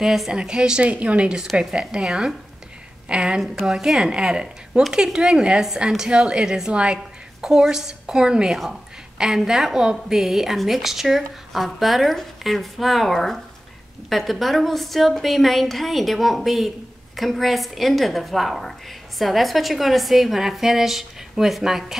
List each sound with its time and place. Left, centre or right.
0.0 s a woman's voice: centre
3.6 s a woman's voice: centre
4.0 s a woman's voice: centre